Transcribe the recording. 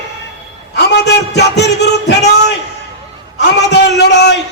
আমাদের জাতির বিরুদ্ধে নয়, আমাদের লড়াই।